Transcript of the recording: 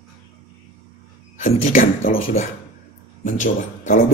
Hentikan kalau sudah mencoba. Kalau